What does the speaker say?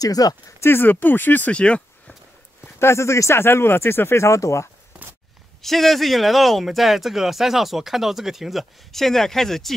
景色真是不虚此行。但是这个下山路呢，真是非常陡啊。现在是已经来到了我们在这个山上所看到这个亭子，现在开始继。